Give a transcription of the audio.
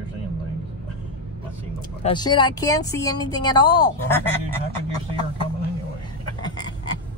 You're seeing things. I see nobody. I said I can't see anything at all. So how could you see her coming anyway?